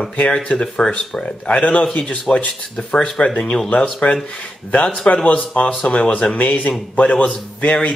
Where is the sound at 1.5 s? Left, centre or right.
Left.